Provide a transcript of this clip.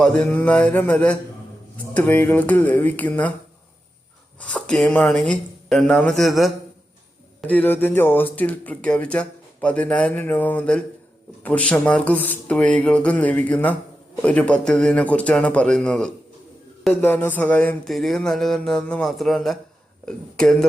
11,000 വരെ സ്ത്രീകൾക്ക് ലഭിക്കുന്ന സ്കീമാണെങ്കിൽ, രണ്ടാമത്തേത് 2025 ഓഗസ്റ്റിൽ പ്രഖ്യാപിച്ച 10,000 രൂപ മുതൽ പുരുഷന്മാർക്കും സ്ത്രീകൾക്കും ലഭിക്കുന്ന ഒരു പദ്ധതിനെ കുറിച്ചാണ് പറയുന്നത്. ധനസഹായം തിരികെ നൽകുന്നതെന്ന് മാത്രമല്ല, കേന്ദ്ര.